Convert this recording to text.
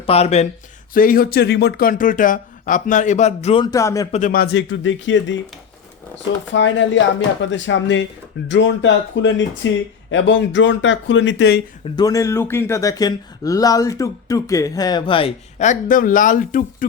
পারবেন। সো এই হচ্ছে রিমোট কন্ট্রোলটা আপনার। এবার ড্রোনটা আমি আপনাদের মাঝে একটু দেখিয়ে দিই। সো ফাইনালি আমি আপনাদের সামনে ড্রোনটা খুলে নিচ্ছি এবং ড্রোনটা খুলে নিতেই ড্রোনের লুকিংটা দেখেন লাল টুকটুকে। হ্যাঁ ভাই, একদম লাল টুকটুকে।